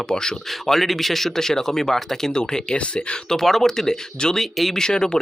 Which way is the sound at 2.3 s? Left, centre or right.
Centre.